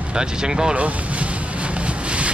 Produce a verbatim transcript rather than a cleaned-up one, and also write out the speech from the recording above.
来一千块落。